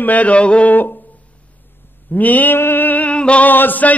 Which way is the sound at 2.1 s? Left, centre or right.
Left.